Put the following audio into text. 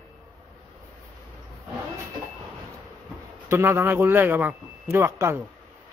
Tornata una collega, ma io a caso.